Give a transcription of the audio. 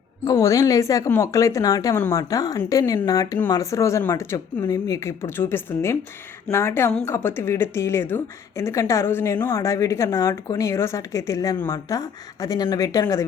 ఇంకా ఉదయం లేసాక మొక్కలైతే నాటామన్నమాట. అంటే నేను నాటిన మరుసటి రోజు అనమాట మీకు ఇప్పుడు చూపిస్తుంది. నాటాము, కాకపోతే వీడియో తీయలేదు. ఎందుకంటే ఆ రోజు నేను హడావిడిగా నాటుకొని ఏ రోజు ఆటికైతే వెళ్ళాను అనమాట. అది నిన్న పెట్టాను కదా.